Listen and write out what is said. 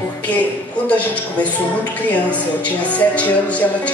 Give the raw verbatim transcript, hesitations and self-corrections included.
Porque quando a gente começou muito criança, eu tinha sete anos e ela tinha